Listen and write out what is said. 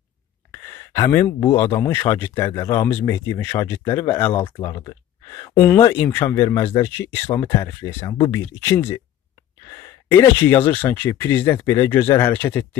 Həmin bu adamın şagirdləridir. Ramiz Mehdiyevin şagirdləri və əlaltılarıdır. Onlar imkan verməzlər ki, İslamı tərifləyəsən. Bu bir. İkinci, elə ki yazırsan ki, prezident belə gözəl hərəkət etdi.